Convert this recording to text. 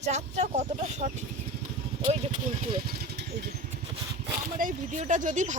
যাত্রা কতটা সঠিক। ওই যে ফুলকুড়ো, এই যে আমার এই ভিডিওটা যদি।